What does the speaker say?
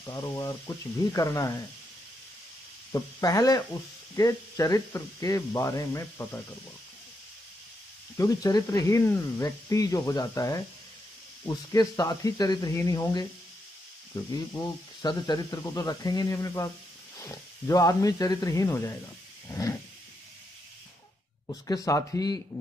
कारोबार कुछ भी करना है तो पहले उसके चरित्र के बारे में पता करो, क्योंकि चरित्रहीन व्यक्ति जो हो जाता है उसके साथी चरित्रहीन ही होंगे, क्योंकि वो सदचरित्र को तो रखेंगे नहीं अपने पास। जो आदमी चरित्रहीन हो जाएगा उसके साथी।